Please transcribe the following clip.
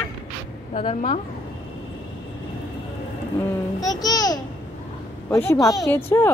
দাদার মা। ঐশী ভাত খেয়েছো?